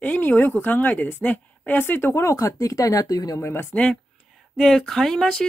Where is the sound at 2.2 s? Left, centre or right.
Left.